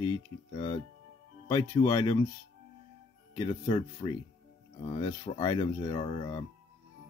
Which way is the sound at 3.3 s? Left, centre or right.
Centre.